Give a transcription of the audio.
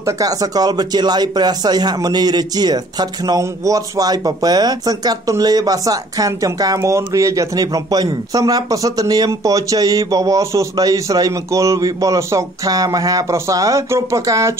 តកសាកលវិទ្យាល័យព្រះសីហមុនីរាជា ស្ថិតក្នុងវត្តស្វាយពពែ សង្កាត់ទន្លេបាសាក់ ខណ្ឌចំការមន រាជធានីភ្នំពេញ។ សម្រាប់ប្រសិទ្ធនាមពរជ័យបវរសួស្តីសិរីមង្គលវិបុលសុខាមហាប្រសើរគ្រប់ប្រការ។